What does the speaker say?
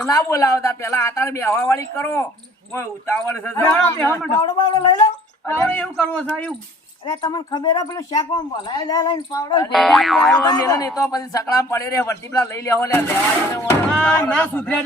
ના બોલાવતા પેલા આતાર બેહવા વાળી કરો, કોઈ ઉતાવળ છે. બેહો, બેહવા માંડો. પાવડો બાવડો લઈ લો. પાવડો એવું કરવો છે એવું. અરે તમને ખબર હે પેલું શાક આમ ભલાય લે લઈને પાવડો. અરે, પાવડો મેલો ને તો પછી સકડા પડે રે, વળતી પેલા લઈ લેવો લે, લેવા ને. આ ના સુધરે.